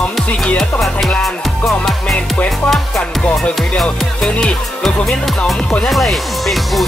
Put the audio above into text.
Duy Nghĩa ꞌcọ ꞌva Thanh Lan ꞌcọ ꞌmặc ꞌmen quen ꞌquám căn ꞌcọ hơng ꞌhướng điêu. ꞌChớ ꞌnị ꞌlụk phủ ꞌmiến ꞌnọm ꞌcọ ꞌnhắng đảy pên phủ